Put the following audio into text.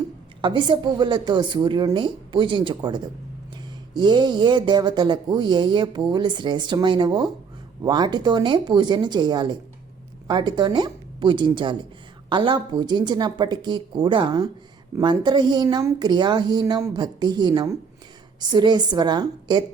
అవిసె పువ్వులతో సూర్యుణ్ణి పూజించకూడదు. ఏ ఏ దేవతలకు ఏ ఏ పువ్వులు శ్రేష్టమైనవో వాటితోనే పూజను చేయాలి, వాటితోనే పూజించాలి. అలా పూజించినప్పటికీ కూడా మంత్రహీనం, క్రియాహీనం, భక్తిహీనం సురేశ్వర.